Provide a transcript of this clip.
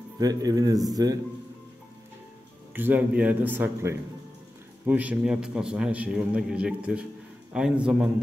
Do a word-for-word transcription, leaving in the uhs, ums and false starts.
Ve evinizde güzel bir yerde saklayın. Bu işlemi yaptıktan sonra her şey yoluna girecektir. Aynı zamanda